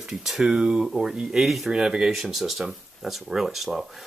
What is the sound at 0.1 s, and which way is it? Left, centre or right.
Speech, centre.